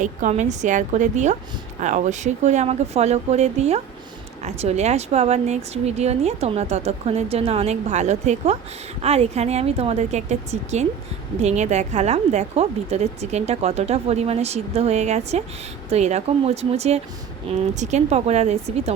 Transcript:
Like, comment, share করে দিও, আর অবশ্যই করে আমাকে ফলো করে দিও। আর চলে আসবো আবার নেক্সট ভিডিও নিয়ে। তোমরা ততক্ষণের জন্য অনেক ভালো থেকো। আর এখানে আমি তোমাদেরকে একটা চিকেন ভেঙে দেখালাম, দেখো ভিতরের চিকেনটা কতটা পরিমাণে সিদ্ধ হয়ে গেছে। তো এরকম মুচমুচে চিকেন পকোড়া রেসিপি।